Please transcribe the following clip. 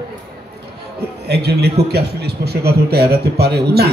একজন লেখককে আসলে স্পর্শকাতরতা এড়াতে পারে উচিত।